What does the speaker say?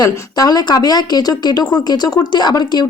তাহলে কাবেয়া কেঁচো কেঁচো খুঁড়তে আবার কেউ।